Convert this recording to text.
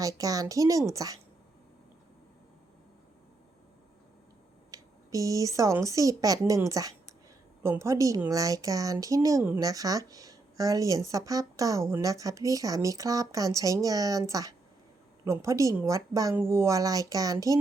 ายการที่1จ้ะ ปี2481จ้ะ หลวงพ่อดิ่งรายการที่1นะคะ เหรียญสภาพเก่านะคะพี่ๆค่ะมีคราบการใช้งานจ้ะ หลวงพ่อดิ่งวัดบางวัวรายการที่